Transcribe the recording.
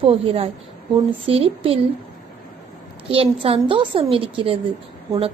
போகிறாய். உன் சிரிப்பில் என் சந்தோஷம் இருக்கிறது. உனக்கு.